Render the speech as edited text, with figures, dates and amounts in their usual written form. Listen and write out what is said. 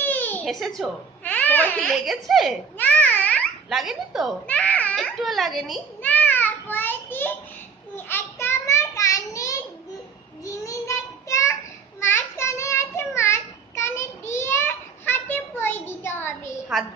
হেসেছো? তোমার কি লেগেছে? না। লাগেনি তো? না। একটুও লাগেনি? না, কয়েকটি একটা আমার কানে জিনিস একটা মাঝখানে আছে, মাঝখানে দিয়ে হাতে পরে দিতে হবে। হাত।